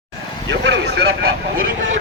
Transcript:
எவ்வளவு சிறப்பா 1 கோடி.